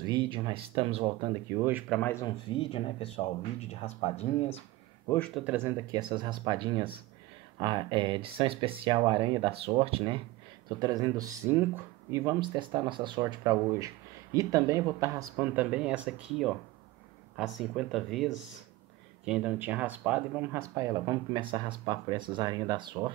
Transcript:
Vídeo, mas estamos voltando aqui hoje para mais um vídeo, né, pessoal? Vídeo de raspadinhas. Hoje estou trazendo aqui essas raspadinhas, a edição especial Aranha da Sorte, né? Estou trazendo 5 e vamos testar nossa sorte para hoje. E também vou estar raspando também essa aqui, ó, a 50 vezes, que ainda não tinha raspado, e vamos raspar ela. Vamos começar a raspar por essas aranhas da sorte.